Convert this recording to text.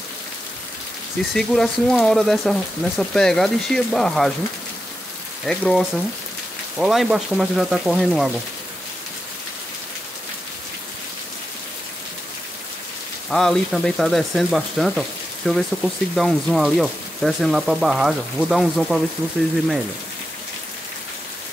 Se segurasse uma hora nessa pegada, enchia barragem, viu? É grossa, viu? Olha lá embaixo como é que já tá correndo água. Ali também tá descendo bastante, ó. Deixa eu ver se eu consigo dar um zoom ali, ó. Descendo lá pra barragem, ó. Vou dar um zoom pra ver se vocês veem melhor.